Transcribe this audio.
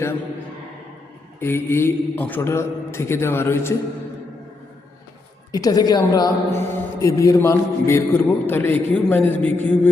এই অংশটা থেকে দেওয়া রয়েছে। এটা থেকে আমরা এ বি এর মান বের করব। তাহলে এ cube minus B কিউবের।